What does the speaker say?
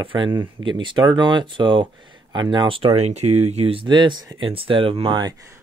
A friend get me started on it, so I'm now starting to use this instead of my